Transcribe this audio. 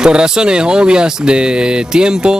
Por razones obvias de tiempo.